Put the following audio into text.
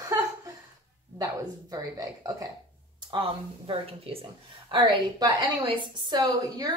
That was very big. Okay. Very confusing. Alrighty, but anyways, so you're